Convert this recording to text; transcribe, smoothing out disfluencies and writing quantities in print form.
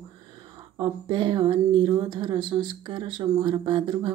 ଅବ୍ୟୟ ନିରୋଧର ସଂସ୍କାର ସମୂହର ପ୍ରାଦୁର୍ଭାବ।